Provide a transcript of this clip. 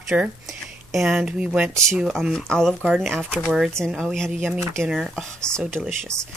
And we went to Olive Garden afterwards, and oh, we had a yummy dinner. Oh, so delicious.